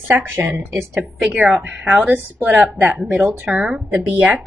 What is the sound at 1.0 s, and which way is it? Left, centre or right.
Speech, right.